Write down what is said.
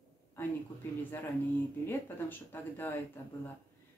Они купили заранее ей билет, потому что тогда это было.